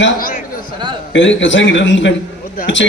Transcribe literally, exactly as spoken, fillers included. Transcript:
సరిగ్గా ముందుకండి.